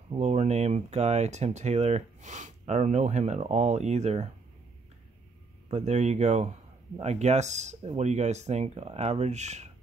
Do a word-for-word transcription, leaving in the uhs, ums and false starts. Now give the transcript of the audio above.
Lower name guy, Tim Taylor. I don't know him at all either. But there you go. I guess, what do you guys think? Average?